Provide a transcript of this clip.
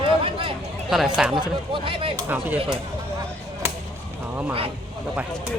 เท่าไหร่3แล้วใช่ไหม อ้าวพี่เจเปิด อ๋อหมานยกไป